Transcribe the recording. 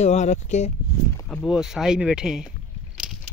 वहाँ रख के अब वो साई में बैठे हैं।